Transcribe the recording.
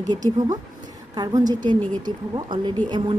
Negative হ'ব। Carbon যেতিয়া negative হ'ব, অলৰেডি এমনিয়া।